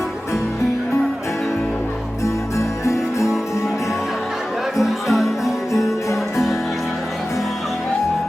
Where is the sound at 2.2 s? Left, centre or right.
Left.